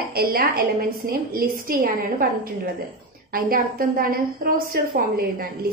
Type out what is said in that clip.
എല്ലാ എലമെന്റ്സിനെയും ലിസ്റ്റ് ചെയ്യാനാണ് പറഞ്ഞിട്ടുള്ളത്. അതിന്റെ അർത്ഥം എന്താണ്? റോസ്റ്റർ ഫോമിൽ എഴുതാൻ.